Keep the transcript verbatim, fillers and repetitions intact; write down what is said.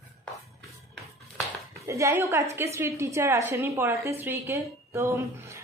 যাই হোক, আজকে শ্রীর টিচার আসেনি পড়াতে শ্রীকে, তো।